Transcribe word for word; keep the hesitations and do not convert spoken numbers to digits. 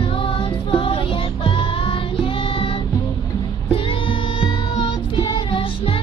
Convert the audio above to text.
Twoje, Panie, Ty otwierasz.